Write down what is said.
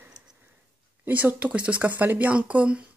Lì sotto questo scaffale bianco.